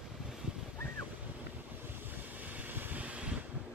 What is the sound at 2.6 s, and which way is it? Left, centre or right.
Vehicle, right.